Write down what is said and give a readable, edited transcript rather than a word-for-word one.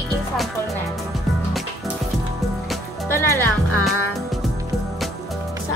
Sample natin. Ito na lang, sa